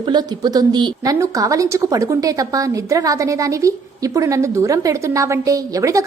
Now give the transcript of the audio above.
కడుపులో తిప్పుతుంది. నన్ను కావలించుకు పడుకుంటే తప్ప నిద్ర రాదనేదానివి ఇప్పుడు నన్ను దూరం పెడుతున్నావంటే ఎవడి